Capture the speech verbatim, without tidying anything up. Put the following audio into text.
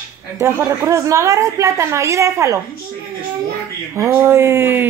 De bajos recursos. No agarres plátano, ahí déjalo. Ay.